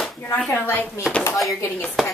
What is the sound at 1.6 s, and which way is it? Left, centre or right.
Speech, left.